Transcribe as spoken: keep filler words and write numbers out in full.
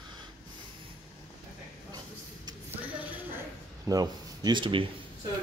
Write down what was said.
I think. Oh, this is three bedroom, right? No, used to be. So.